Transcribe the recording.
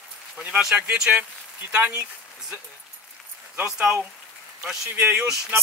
Ponieważ jak wiecie, Titanic został właściwie już na